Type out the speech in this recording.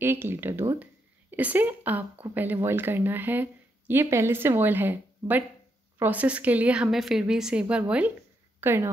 1 litre दूध। इसे आपको पहले बॉईल करना है। ये पहले से बॉईल है, बट प्रोसेस के लिए हमें फिर भी इसे एक बार बॉईल करना।